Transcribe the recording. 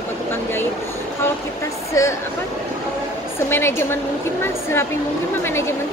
Tukang jahit. Kalau kita semanajemen mungkin mah, serapi mungkin mah manajemen.